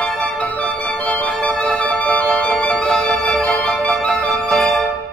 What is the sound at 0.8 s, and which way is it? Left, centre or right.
Music, centre.